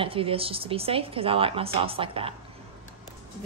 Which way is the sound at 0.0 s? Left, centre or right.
Centre.